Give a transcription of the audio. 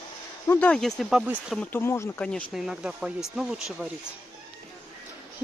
Ну да, если по-быстрому, то можно, конечно, иногда поесть, но лучше варить.